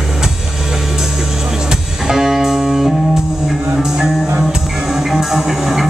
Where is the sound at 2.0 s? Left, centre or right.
Centre.